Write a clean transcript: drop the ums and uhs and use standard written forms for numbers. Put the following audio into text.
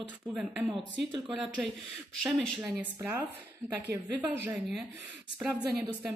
Pod wpływem emocji, tylko raczej przemyślenie spraw, takie wyważenie, sprawdzenie dostępnych.